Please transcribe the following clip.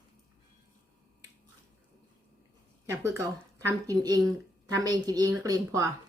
แซ่บคือเก่า ทำกินเอง ทำเองกินเองนักเลงพอ